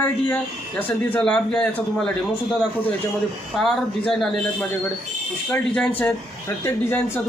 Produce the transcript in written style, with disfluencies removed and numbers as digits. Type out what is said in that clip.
Variety आहे. या संधीचा लाभ घ्या. याचा तुम्हाला डेमोसुद्धा दाखवतो. याच्यामध्ये फार डिझाईन आलेले आहेत माझ्याकडे, पुष्कळ डिझाईन्स आहेत. प्रत्येक डिझाईनचा.